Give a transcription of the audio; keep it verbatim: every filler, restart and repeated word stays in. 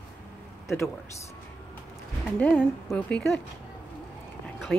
the doors. And then we'll be good. I clean.